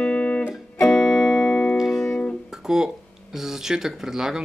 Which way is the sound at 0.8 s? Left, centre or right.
Centre.